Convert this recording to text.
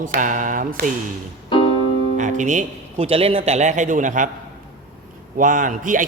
3 4ทีนี้ครูจะเล่นตั้งแต่แรกให้ดูนะครับ one พี่ไอ